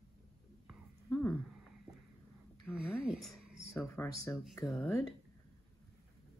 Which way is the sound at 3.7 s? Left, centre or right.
Centre.